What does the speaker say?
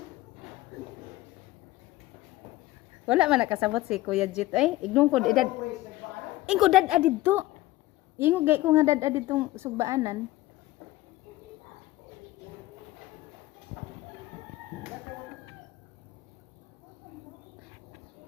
Wala man nakasabot si Kuya Jit ay. Ignong ko edad. Ingko dad didto. Ingog gay ko nga dad didtong sugbaanan.